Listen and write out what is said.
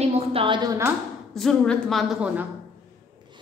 मोहताज होना, ज़रूरतमंद होना।